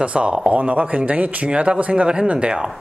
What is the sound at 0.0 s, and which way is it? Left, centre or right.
Speech, right.